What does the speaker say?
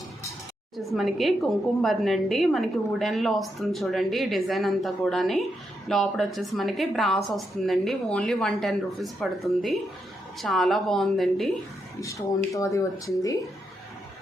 వచ్చేసి మనకి కుంకుమ భరణి అండి. మనకి వుడెన్లో వస్తుంది చూడండి డిజైన్ అంతా కూడాని. లోపల వచ్చేసి మనకి బ్రాస్ వస్తుందండి. ఓన్లీ 110 రూపీస్ పడుతుంది. చాలా బాగుందండి. ఈ స్టోన్తో అది వచ్చింది.